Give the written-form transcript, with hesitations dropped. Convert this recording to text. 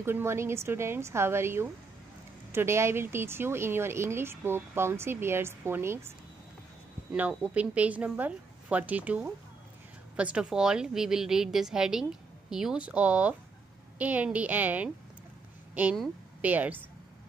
Good morning students, how are you? Today I will teach you in your English book Bouncy Bears Phonics. Now open page number 42. First of all, we will read this heading, use of A and D and in pairs.